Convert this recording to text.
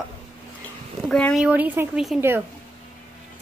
Grammy, what do you think we can do?